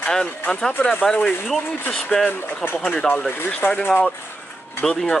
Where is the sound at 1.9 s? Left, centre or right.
Centre.